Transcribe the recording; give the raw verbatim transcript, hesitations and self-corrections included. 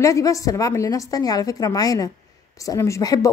ولادي بس، أنا بعمل لناس تانية على فكرة معانا، بس أنا مش بحب.